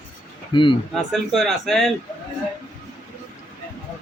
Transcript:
হুম। রাসেল কই, রাসেল?